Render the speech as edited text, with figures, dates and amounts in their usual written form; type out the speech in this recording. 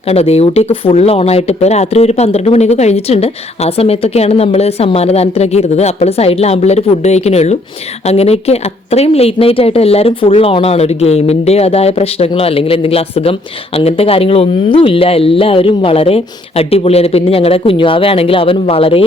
കണ്ടോ, ദേവൂട്ടിയൊക്കെ ഫുൾ ഓണായിട്ട് ഇപ്പോൾ രാത്രി ഒരു 12 മണിയൊക്കെ കഴിഞ്ഞിട്ടുണ്ട്. ആ സമയത്തൊക്കെയാണ് നമ്മൾ സമ്മാനദാനത്തിനൊക്കെ ഇരുന്നത്. അപ്പോൾ സൈഡിൽ ആമ്പിള്ളേർ ഫുഡ് കഴിക്കണേ ഉള്ളൂ. അങ്ങനെയൊക്കെ അത്രയും ലേറ്റ് നൈറ്റ് ആയിട്ട് എല്ലാവരും ഫുൾ ഓണാണ്. ഒരു ഗെയിമിന്റെ അതായ പ്രശ്നങ്ങളോ അല്ലെങ്കിൽ എന്തെങ്കിലും അസുഖം അങ്ങനത്തെ കാര്യങ്ങളൊന്നുമില്ല. എല്ലാവരും വളരെ അടിപൊളിയാണ്. പിന്നെ ഞങ്ങളുടെ കുഞ്ഞുവാവയാണെങ്കിൽ അവൻ വളരെ